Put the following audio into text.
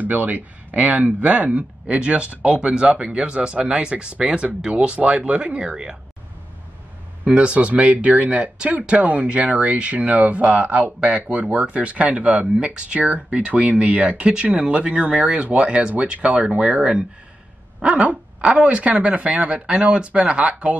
Ability. And then it just opens up and gives us a nice expansive dual slide living area. And this was made during that two-tone generation of Outback woodwork. There's kind of a mixture between the kitchen and living room areas, what has which color and where, and I don't know. I've always kind of been a fan of it. I know it's been a hot, cold